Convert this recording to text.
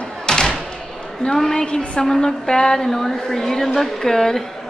No making someone look bad in order for you to look good.